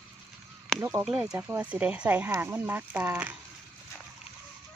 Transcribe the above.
ลกออกเลยจ้ะ เพราะว่าสิได้ใส่ฮากมันหมักปลา